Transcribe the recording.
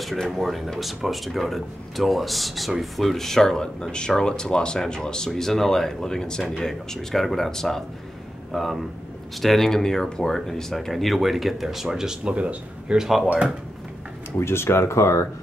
Yesterday morning that was supposed to go to Dulles, so he flew to Charlotte, and then Charlotte to Los Angeles. So he's in LA, living in San Diego, so he's got to go down south. Standing in the airport, and he's like, I need a way to get there. So I just, look at this. Here's Hotwire. We just got a car.